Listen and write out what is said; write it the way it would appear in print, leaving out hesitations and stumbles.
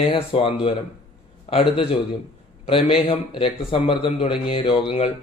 സ്നേഹസ്വാന്തനം. അടുത്ത ചോദ്യം, പ്രമേഹം, രക്തസമ്മർദ്ദം തുടങ്ങിയ രോഗങ്ങൾ.